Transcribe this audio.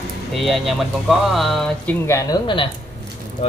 Thì nhà mình còn có chân gà nướng nữa nè. Rồi.